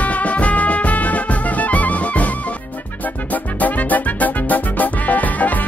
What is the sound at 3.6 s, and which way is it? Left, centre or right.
Music, left.